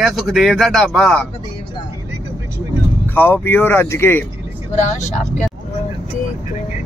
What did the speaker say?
सुखदेव दा ढाबा, खाओ पियो रज के। आपके।